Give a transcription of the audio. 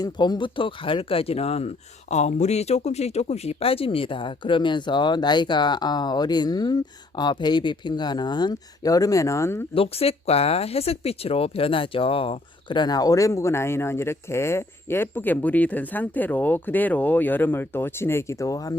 봄부터 가을까지는 물이 조금씩 조금씩 빠집니다. 그러면서 나이가 어린 베이비 핑가는 여름에는 녹색과 회색빛으로 변하죠. 그러나 오래 묵은 아이는 이렇게 예쁘게 물이 든 상태로 그대로 여름을 또 지내기도 합니다.